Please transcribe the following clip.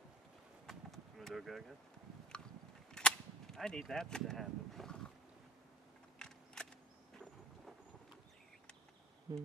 You want to do it again? I need that to happen.